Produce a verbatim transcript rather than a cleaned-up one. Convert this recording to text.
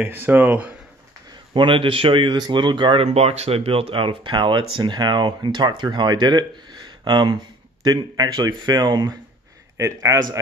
So wanted to show you this little garden box that I built out of pallets and how and talk through how I did it. Um, didn't actually film it as I